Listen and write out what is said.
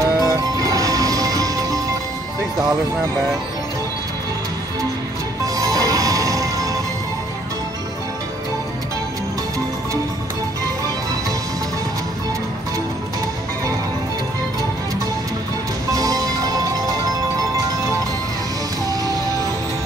$6, not bad.